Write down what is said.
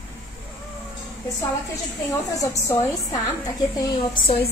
Pessoal, aqui a gente tem outras opções, tá? Aqui tem opções.